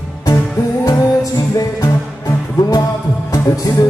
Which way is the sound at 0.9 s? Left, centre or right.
Left.